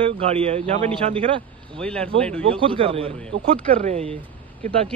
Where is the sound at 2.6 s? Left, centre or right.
Centre.